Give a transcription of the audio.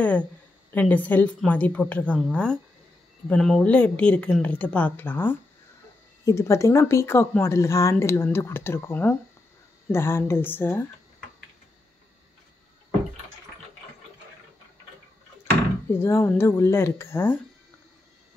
ரெண்டு செல்ஃப் மாதிரி போட்டிருக்காங்க. இப்போ நம்ம உள்ளே எப்படி இருக்குன்றதை பார்க்கலாம். இது பார்த்திங்கன்னா peacock model handle வந்து கொடுத்துருக்கோம். இந்த ஹேண்டில்ஸு இதுதான் வந்து உள்ளே இருக்க.